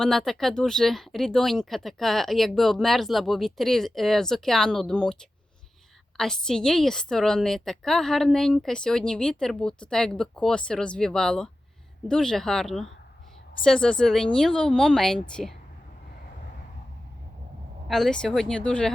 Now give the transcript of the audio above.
Вона така дуже рідонька, така, якби обмерзла, бо вітри з океану дмуть. А з цієї сторони така гарненька, сьогодні вітер був, то так якби коси розвівало. Дуже гарно. Все зазеленіло в моменті. Але сьогодні дуже